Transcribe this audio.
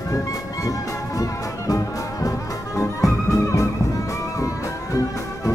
(no speech)